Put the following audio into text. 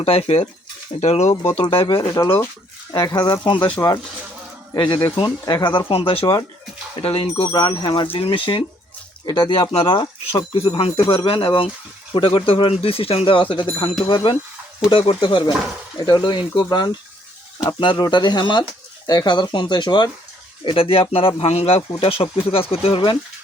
টাইপের, এটা হলো বোতল টাইপের, এটা হলো 1050 ওয়াট। এই যে দেখুন 1050 ওয়াট। এটা হলো ইনকো brand hammer drill machine. এটা দিয়ে আপনারা সব কিছু ভাঙতে পারবেন এবং ফুটা করতে পারবেন। দুই সিস্টেম দেওয়া আছে, এটাতে ভাঙতে পারবেন, ফুটা করতে পারবেন। এটা হলো ইনকো ব্র্যান্ড আপনার rotary hammer 1050 watt. এটা দিয়ে আপনারা ভাঙ্গা ফুটা সব কিছু কাজ করতে পারবেন।